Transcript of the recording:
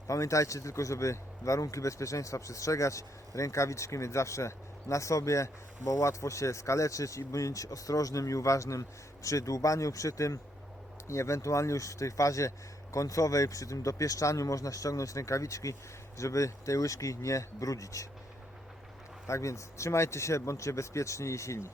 Pamiętajcie tylko, żeby warunki bezpieczeństwa przestrzegać, rękawiczki mieć zawsze na sobie, bo łatwo się skaleczyć i być ostrożnym i uważnym przy dłubaniu przy tym i ewentualnie już w tej fazie końcowej, przy tym dopieszczaniu można ściągnąć rękawiczki, żeby tej łyżki nie brudzić. Tak więc trzymajcie się, bądźcie bezpieczni i silni.